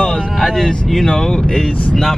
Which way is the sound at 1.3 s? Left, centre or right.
Left.